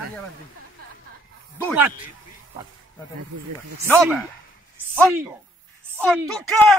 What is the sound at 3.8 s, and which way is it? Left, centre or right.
Speech, centre.